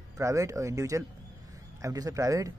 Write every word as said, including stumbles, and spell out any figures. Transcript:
Private or individual, I mean to say private.